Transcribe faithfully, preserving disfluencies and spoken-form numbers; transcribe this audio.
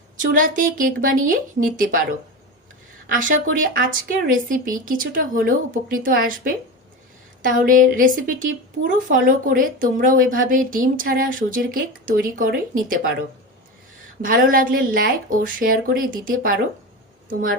চুলাতে কেক বানিয়ে নিতে পারো। আশা করি আজকের রেসিপি কিছুটা হলেও উপকৃত আসবে। তাহলে রেসিপিটি পুরো ফলো করে তোমরাও এভাবে ডিম ছাড়া সুজির কেক তৈরি করে নিতে পারো। ভালো লাগলে লাইক ও শেয়ার করে দিতে পারো তোমার।